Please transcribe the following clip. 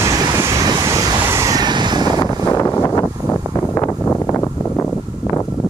(no speech)